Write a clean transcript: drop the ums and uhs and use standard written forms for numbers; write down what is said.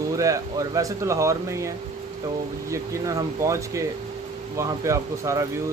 दूर है और वैसे तो लाहौर में ही है, तो यकीनन हम पहुंच के वहाँ पे आपको सारा व्यू।